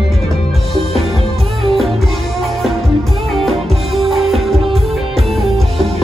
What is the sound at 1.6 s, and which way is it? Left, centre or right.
Music, centre.